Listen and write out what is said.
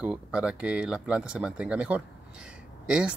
que la planta se mantenga mejor.